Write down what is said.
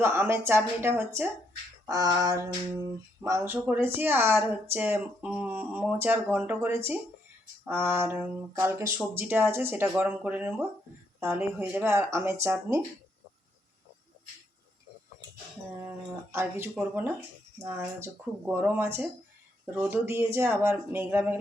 আমের চাটনিটা হচ্ছে, আর মাংস করেছি, আর হচ্ছে মোচার ঘন্ট করেছি, আর কালকে সবজিটা আছে সেটা গরম করে নেব, তাহলেই হয়ে যাবে। আর আমের চাটনি, আর কিছু করব না। আর হচ্ছে খুব গরম আছে, রোদও দিয়েছে, আবার মেঘলা মেঘলা।